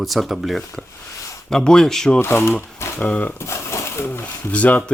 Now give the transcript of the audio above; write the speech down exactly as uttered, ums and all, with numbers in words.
Оця таблетка. Або якщо там е, е, взяти.